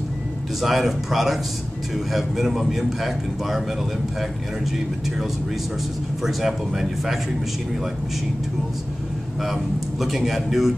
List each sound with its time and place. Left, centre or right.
0.6 s a man's voice: centre
6.2 s a man's voice: centre
9.4 s a man's voice: centre